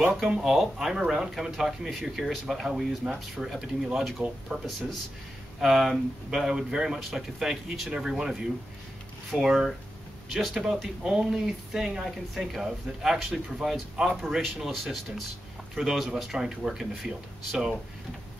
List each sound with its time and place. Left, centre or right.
0.4 s speech: centre
4.2 s speech: right
5.6 s speech: centre